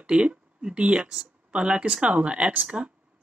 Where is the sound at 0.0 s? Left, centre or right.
Right.